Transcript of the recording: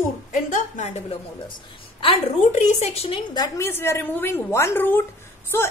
In the mandibular molars. And root resectioning, that means we are removing one root. So